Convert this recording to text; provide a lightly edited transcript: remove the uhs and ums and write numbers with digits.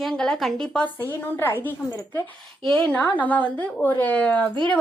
விஷயங்களை கண்டிப்பாக செய்யணுன்ற ஐதீகம் இருக்குது. ஏன்னா நம்ம வந்து ஒரு வீடு.